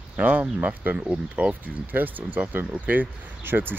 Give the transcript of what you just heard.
Ja, macht dann obendrauf diesen Test und sagt dann, okay, schätze ich.